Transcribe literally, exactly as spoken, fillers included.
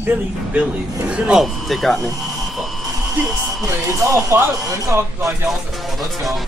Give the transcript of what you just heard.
Billy. Billy. Billy. Oh, they got me. Fuck. Wait, it's all five. It's all like y'all. Oh, let's go.